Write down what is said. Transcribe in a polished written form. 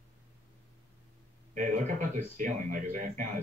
Hey, look up at the ceiling. Like, is there anything on the